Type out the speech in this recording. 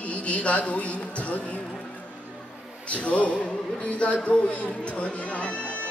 이리 가도 인턴이요 저리 가도 인턴이야.